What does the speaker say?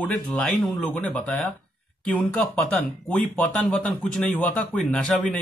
Coded line उन लोगों ने बताया कि उनका पतन, कोई पतन वतन कुछ नहीं हुआ था, कोई नशा भी नहीं।